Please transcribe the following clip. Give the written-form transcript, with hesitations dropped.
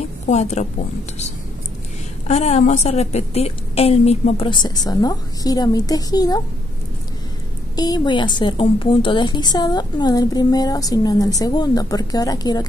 4 puntos. Ahora vamos a repetir el mismo proceso, ¿no? Giro mi tejido y voy a hacer un punto deslizado, no en el primero, sino en el segundo, porque ahora quiero